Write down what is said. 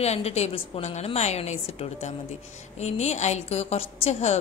2 table spoon അങ്ങനെ mayonnaise ഇട്ട് കൊടുത്താൽ മതി. ഇനി അതിലേക്ക് കുറച്ച്